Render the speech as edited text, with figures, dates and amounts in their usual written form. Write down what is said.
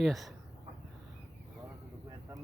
ঠিক আছে।